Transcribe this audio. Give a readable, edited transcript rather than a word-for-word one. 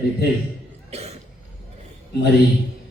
રીતે જ મારી.